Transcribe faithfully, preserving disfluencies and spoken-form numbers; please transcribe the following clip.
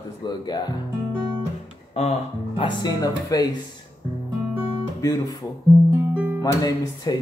This little guy. Uh, I seen her face, beautiful. My name is Tay.